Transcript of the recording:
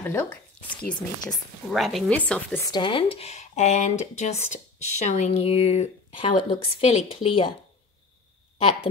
Have a look. Excuse me, just grabbing this off the stand and just showing you how it looks fairly clear at the